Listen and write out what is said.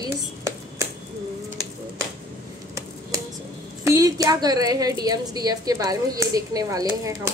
Feel क्या कर रहे हैं डीएम्स डीएफ के बारे में, ये देखने वाले हैं हम।